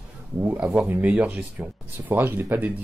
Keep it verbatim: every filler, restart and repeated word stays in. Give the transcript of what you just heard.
ou avoir une meilleure gestion. Ce forage, il n'est pas dédié.